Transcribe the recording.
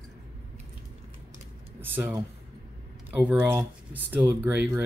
So overall, still a great